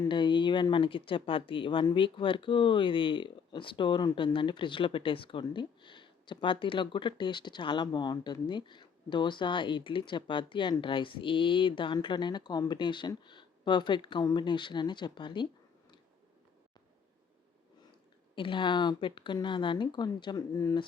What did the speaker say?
And even మనకి chapati 1 week వరకు ఇది స్టోర్ ఉంటుందండి, ఫ్రిడ్జ్లో పెట్టేసుకోండి. చపాతీలో కూడా టేస్ట్ చాలా బాగుంటుంది. Dosa, idli, chapati and rice A దాంట్లోనైనా combination perfect combination అని చెప్పాలి. ఇలా పెట్టుకున్న దాన్ని కొంచెం.